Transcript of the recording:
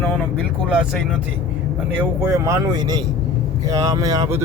બનાવવાનો બિલકુલ આશય નથી અને એવું કોઈ માનવું નહીં કે અમે આ બધું.